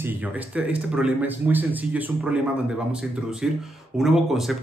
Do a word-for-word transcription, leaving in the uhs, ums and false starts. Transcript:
Este, este problema es muy sencillo, es un problema donde vamos a introducir un nuevo concepto.